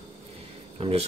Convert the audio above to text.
I'm just